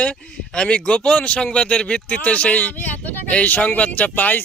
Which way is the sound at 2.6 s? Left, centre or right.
Left.